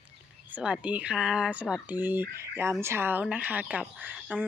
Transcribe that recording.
สวัสดีค่ะ สวัสดียามเช้านะคะกับ